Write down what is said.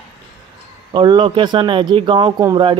और लोकेशन है जी गांव कुमराड़ी।